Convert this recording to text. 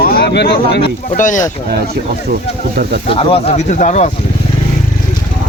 ওটাই নিয়ে আসো। সে অস্ত্র উদ্ধার কাজ আরো আছে, ভিতরে আরো আছে।